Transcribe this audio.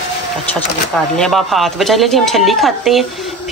अच्छा चलो काट लें, अब आप हाथ बचा लीजिए, हम छल्ली खाते हैं।